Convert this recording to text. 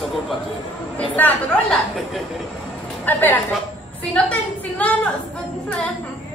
Exacto, ¿no verdad? Espérate. Si no.